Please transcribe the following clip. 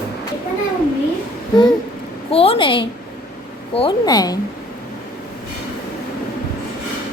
हे पण आहे मम्मी. हं? कोण आहे? कोण नाही.